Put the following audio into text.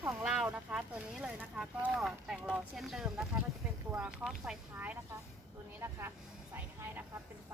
ของเรานะคะ ตัวนี้เลยนะคะก็แต่งหล่อเช่นเดิมนะคะ ก็จะเป็นตัวครอบไฟท้ายนะคะ ตัวนี้นะคะใส่ให้นะคะเป็นไฟ